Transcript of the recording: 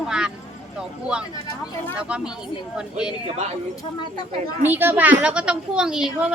วานต่อพ่วง แล้วก็มีอีกหนึ่งคอนเทนต์ มีกระบะแล้วก็ต้องพ่วงอีกเพราะ